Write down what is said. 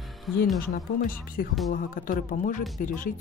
Ей нужна помощь психолога, который поможет пережить.